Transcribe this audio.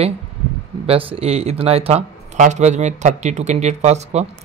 बस ये इतना ही था। फर्स्ट बैच में 32 कैंडिडेट पास हुआ।